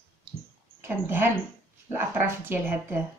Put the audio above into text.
كندهن الأطراف ديال هاد.